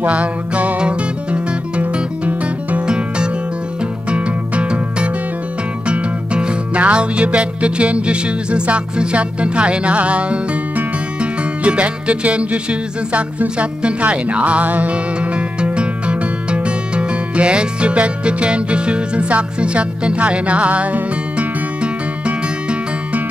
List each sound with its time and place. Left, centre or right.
0.0 s music: right
4.1 s music: right